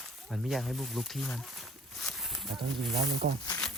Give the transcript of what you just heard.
มันไม่อยากให้บุกรุกที่มัน เราต้องยิงไล่มันก่อน